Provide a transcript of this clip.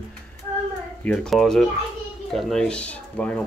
You got a closet, got nice vinyl.